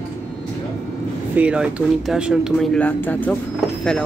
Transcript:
Fél ajtónyitás, nem tudom, mennyire láttátok. Fele.